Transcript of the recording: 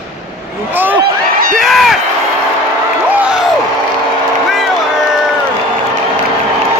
Oh, yes! Woo! Wheeler!